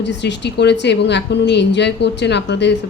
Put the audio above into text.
সৃষ্টি করেছে এবং এখন উনি এনজয় করছেন আপনাদের।